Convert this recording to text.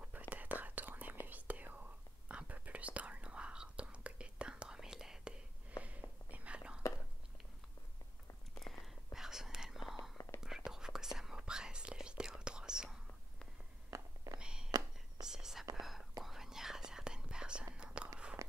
Ou peut-être à tourner mes vidéos un peu plus dans le noir, donc éteindre mes LED et ma lampe. Personnellement, je trouve que ça m'oppresse les vidéos trop sombres. Mais si ça peut convenir à certaines personnes d'entre vous,